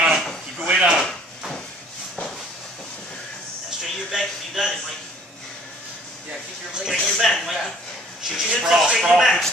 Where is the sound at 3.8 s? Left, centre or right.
Centre.